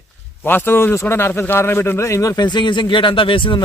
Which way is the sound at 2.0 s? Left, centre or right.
Left.